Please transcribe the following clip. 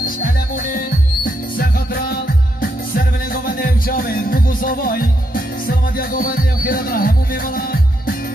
Elemuni Sekatra Serbine Govende Çavê Buku Sabay Selametiya Govende Xêrata hemû mêvanan.